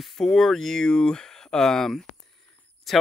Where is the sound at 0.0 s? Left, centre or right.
Centre.